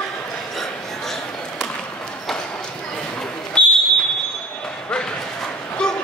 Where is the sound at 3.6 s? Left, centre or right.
Left.